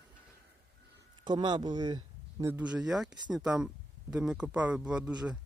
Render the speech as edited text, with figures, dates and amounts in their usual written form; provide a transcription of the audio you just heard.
Кома були не дуже якісні, там, де ми копали, була дуже.